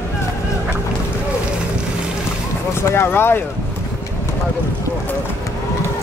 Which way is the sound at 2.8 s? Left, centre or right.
Left.